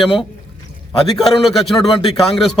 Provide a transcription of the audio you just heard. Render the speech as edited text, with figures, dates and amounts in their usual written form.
అధికారంలోకి వచ్చినటువంటి కాంగ్రెస్.